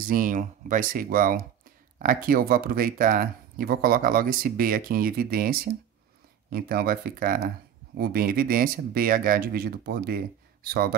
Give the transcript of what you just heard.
Vai ser igual. Aqui eu vou aproveitar e vou colocar logo esse B aqui em evidência. Então, vai ficar o B em evidência, BH dividido por B sobra.